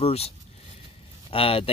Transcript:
They